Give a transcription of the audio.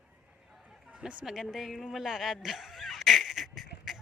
Mas maganda yung lumalakad.